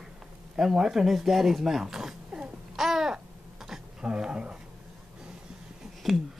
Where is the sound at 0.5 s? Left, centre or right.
Centre.